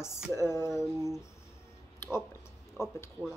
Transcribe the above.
Opet kula.